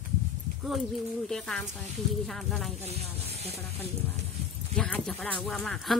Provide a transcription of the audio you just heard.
कोई भी उल्टे काम कर, किसी के साथ लड़ाई करने वाला, झगड़ा करने वाला, जहाँ झगड़ा हुआ वहाँ हम।